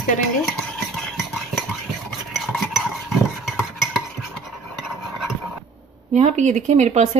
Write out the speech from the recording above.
करेंगे। यहाँ पे ये देखिए मेरे पास है।